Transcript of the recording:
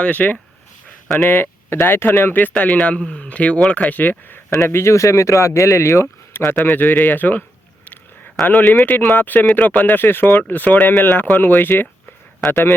આવે છે અને ડાયથન M 45 નામથી ઓળખાય છે. અને બીજું છે મિત્રો આ ગેલેલિયો, આ તમે જોઈ રહ્યા છો. આનું લિમિટેડ માપ છે મિત્રો, 15થી 16 ml નાખવાનું હોય છે. આ તમે.